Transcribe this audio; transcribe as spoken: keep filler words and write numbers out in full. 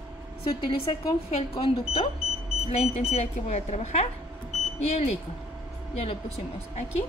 Se utiliza con gel conductor, la intensidad que voy a trabajar y el icono. Ya lo pusimos aquí.